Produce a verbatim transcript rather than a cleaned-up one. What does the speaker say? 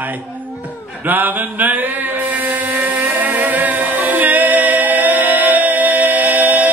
Driving nails.